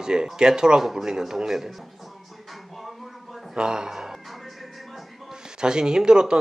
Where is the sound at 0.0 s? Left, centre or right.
Centre.